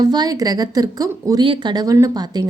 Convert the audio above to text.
செவ்வாய் கிரகத்திற்கும் உரிய கடவுள்னு பார்த்தீங்க.